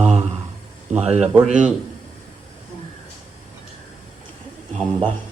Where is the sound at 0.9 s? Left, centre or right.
Right.